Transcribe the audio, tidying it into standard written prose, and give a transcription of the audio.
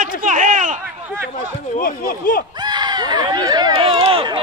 Barrela! Sua.